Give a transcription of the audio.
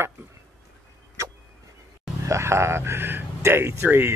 Day 3.